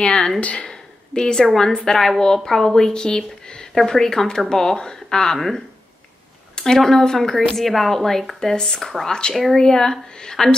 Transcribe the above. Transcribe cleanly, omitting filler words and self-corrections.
And these are ones that I will probably keep. They're pretty comfortable. I don't know if I'm crazy about like this crotch area. I'm